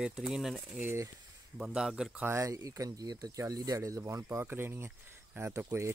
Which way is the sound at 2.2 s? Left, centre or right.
Right.